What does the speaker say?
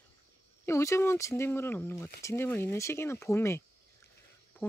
요즘은 진딧물은 없는 것 같아요. 진딧물 있는 시기는 봄에.